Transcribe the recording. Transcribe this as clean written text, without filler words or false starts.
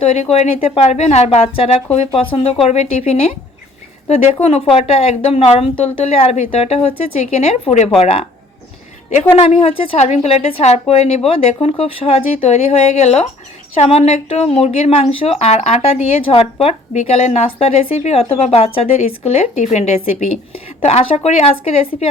তৈরি করে নিতে পারবেন আর বাচ্চারা খুবই পছন্দ করবে টিফিনে। তো দেখুন উপরটা একদম নরম তুলতুলে আর ভিতরটা হচ্ছে চিকেনের পুরে ভরা। এখন আমি হচ্ছে সার্ভিং প্লেটে সার্ভ করে নিব। দেখুন খুব সহজেই তৈরি হয়ে গেল সামান্য একটু মুরগির মাংস আর আটা দিয়ে ঝটপট বিকালের নাস্তার রেসিপি অথবা বাচ্চাদের স্কুলের টিফিন রেসিপি। তো আশা করি আজকের রেসিপি।